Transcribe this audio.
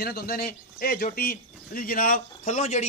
زینت ہوندے نیں۔ ایہہ جھوٹی جناب تھلوں جیہڑی۔